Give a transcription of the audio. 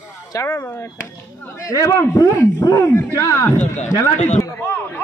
এবং boom boom চার। খেলাটি।